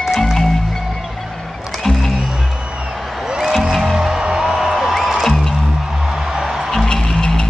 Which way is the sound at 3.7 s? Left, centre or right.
Centre.